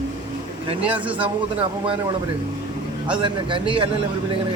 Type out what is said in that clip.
കന്യാസ്ത്രീ സമൂഹത്തിന് അപമാനമാണ് അവർ. അത് തന്നെ കന്യകയല്ലല്ലോ അവർ, പിന്നെ എങ്ങനെ?